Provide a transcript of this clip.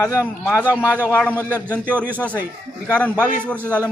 माझा माझ्या वार्डमधल्या जनतेवर विश्वास आहे, कारण 22 वर्ष झालं.